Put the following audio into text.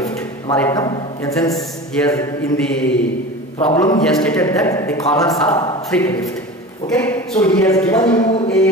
Lift. Am I right now? In sense, he has in the problem he has stated that the corners are free to lift. Okay, so he has given you a